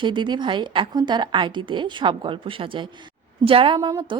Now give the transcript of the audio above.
সেই দিদিভাই এখন তার আইডিতে সব গল্প সাজায়। যারা আমার মতো।